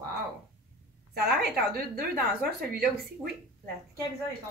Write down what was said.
Wow! Ça a l'air d'être en deux, deux dans un, celui-là aussi. Oui, la camisole est tombée.